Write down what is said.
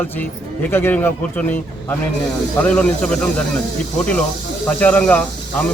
కలిసి ఏకగ్రీవంగా కూర్చొని ఆమె పదవిలో నిల్చోబెట్టడం జరిగినది. ఈ పోటీలో ప్రచారంగా ఆమె.